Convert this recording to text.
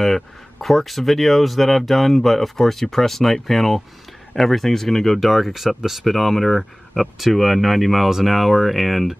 The quirks videos that I've done, but of course you press night panel, everything's going to go dark except the speedometer up to 90 miles an hour, and